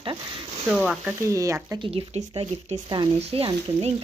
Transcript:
So అక్కకి అత్తకి gift ఇస్తా గిఫ్ట్ ఇస్తా అనేసి అంటుంది. ఇంకా.